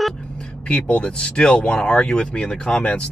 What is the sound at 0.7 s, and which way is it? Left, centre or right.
Speech, left.